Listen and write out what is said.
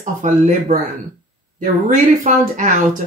Of a Libran. They really found out.